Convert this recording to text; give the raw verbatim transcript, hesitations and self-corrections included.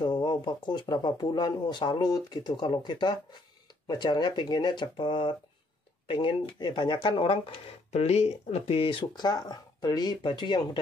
Wow bagus, berapa bulan, oh salut gitu. Kalau kita ngejarnya pengennya cepet, pengen ya banyak kan orang beli lebih suka beli baju yang udah.